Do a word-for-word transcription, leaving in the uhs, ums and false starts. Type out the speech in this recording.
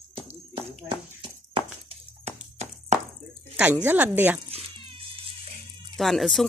Cảnh rất là đẹp. Toàn ở xung.